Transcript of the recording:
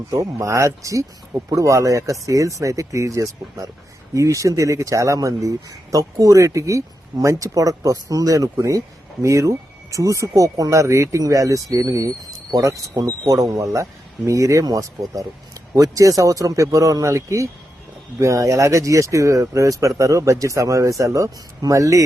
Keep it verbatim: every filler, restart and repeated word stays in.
తో మార్చి ఇప్పుడు వాళ్ళ యొక్క సేల్స్ని అయితే క్లియర్ చేసుకుంటున్నారు. ఈ విషయం తెలియక చాలామంది తక్కువ రేటుకి మంచి ప్రోడక్ట్ వస్తుంది అనుకుని మీరు చూసుకోకుండా రేటింగ్ వాల్యూస్ లేని ప్రొడక్ట్స్ కొనుక్కోవడం వల్ల మీరే మోసపోతారు. వచ్చే సంవత్సరం ఫిబ్రవరి నెలకి ఎలాగ జిఎస్టీ ప్రవేశపెడతారు బడ్జెట్ సమావేశాల్లో మళ్ళీ.